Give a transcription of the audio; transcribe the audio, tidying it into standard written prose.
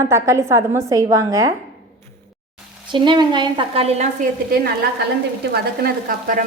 தக்காளி சாதமும் செய்வாங்க. சின்ன வெங்காயம் தக்காளிலாம் சேர்த்துட்டு நல்லா கலந்து விட்டு வதக்குனதுக்கப்புறம்.